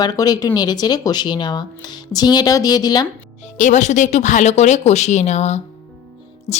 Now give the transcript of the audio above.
করে একটু নেড়ে চেড়ে কষিয়ে নেওয়া। ঝিঙেটাও দিয়ে দিলাম। এবার শুধু একটু ভালো করে কষিয়ে নেওয়া।